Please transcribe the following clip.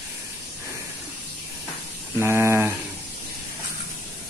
Nah.